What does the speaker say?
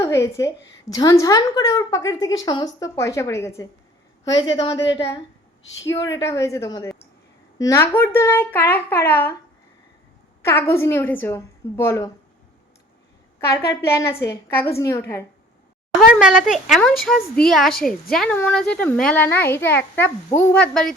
হয়েছে, ঝনঝন করে ওর পকেট থেকে সমস্ত পয়সা পড়ে গেছে। হয়েছে তোমাদের এটা? শিওর এটা হয়েছে তোমাদের। নাগরদোলায় কারা কারা কাগজ নিয়ে উঠেছো বলো? কার কার প্ল্যান আছে কাগজ নিয়ে ওঠার? আবার মেলাতে এমন সাজ দিয়ে আসে যেন মনে হচ্ছে এটা মেলা না, এটা একটা বৌভাত বাড়িতে।